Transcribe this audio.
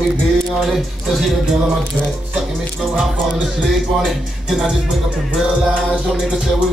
Be on it. Said she a girl on my dress, sucking me slow, I'm falling asleep on it. Then I just wake up and realize your nigga said we.